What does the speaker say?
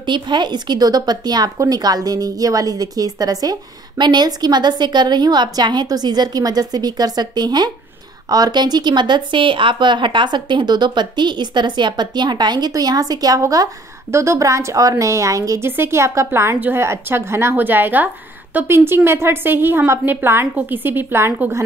Tip है, इसकी दो दो पत्तियां आपको निकाल देनी। ये वाली देखिए, इस तरह से मैं नेल्स की मदद से कर रही हूँ, आप चाहें तो सीजर की मदद से भी कर सकते हैं और कैंची की मदद से आप हटा सकते हैं दो दो पत्ती। इस तरह से आप पत्तियां हटाएंगे तो यहाँ से क्या होगा, दो दो ब्रांच और नए आएंगे, जिससे कि आपका प्लांट जो है अच्छा घना हो जाएगा। तो पिंचिंग मेथड से ही हम अपने प्लांट को, किसी भी प्लांट को घना